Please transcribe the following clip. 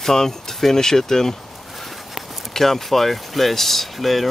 Time to finish it in a campfire place later.